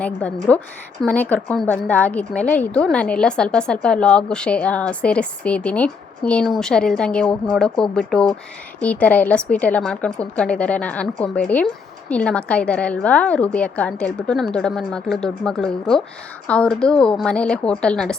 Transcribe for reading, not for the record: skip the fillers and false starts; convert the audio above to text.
ಮನೆಗೆ ಬಂದರು. ಮನೆಗೆ ಕರ್ಕೊಂಡು ಬಂದಾಗಿದ್ಮೇಲೆ ಇದು ನಾನೆಲ್ಲ ಸ್ವಲ್ಪ ಸ್ವಲ್ಪ ಲಾಗ್ ಸೇರಿಸ್ತಿದ್ದೀನಿ. ಏನು ಹುಷಾರಿಲ್ದಂಗೆ ಹೋಗಿ ನೋಡೋಕೆ ಹೋಗ್ಬಿಟ್ಟು ಈ ಥರ ಎಲ್ಲ ಸ್ವೀಟೆಲ್ಲ ಮಾಡ್ಕೊಂಡು ಕುಂತ್ಕೊಂಡಿದ್ದಾರೆ ಅಂದ್ಕೊಬೇಡಿ. ಇಲ್ಲಿ ನಮ್ಮ ಅಕ್ಕ ಇದ್ದಾರೆ ಅಲ್ವಾ, ರೂಬಿ ಅಕ್ಕ ಅಂತ ಹೇಳ್ಬಿಟ್ಟು, ನಮ್ಮ ದೊಡ್ಡಮ್ಮನ ಮಗಳು, ದೊಡ್ಡ ಮಗಳು ಇವರು. ಅವ್ರದ್ದು ಮನೇಲೇ ಹೋಟೆಲ್ ನಡೆಸ್ತಾರೆ.